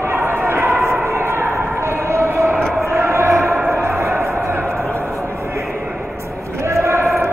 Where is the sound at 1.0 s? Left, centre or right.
Right.